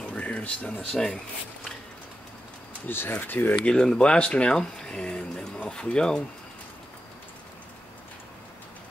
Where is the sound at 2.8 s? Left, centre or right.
Left.